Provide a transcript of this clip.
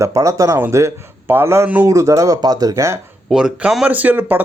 இந்த படத்தை நான் வந்து பல நூறு தடவை பார்த்துருக்கேன். ஒரு கமர்ஷியல்.